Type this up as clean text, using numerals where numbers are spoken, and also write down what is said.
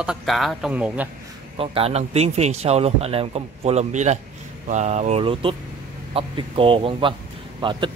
Tất cả trong một nha, có cả nâng tiếng phiên sau luôn. Anh em có một volume phía đây và Bluetooth, optical vân vân, và tích.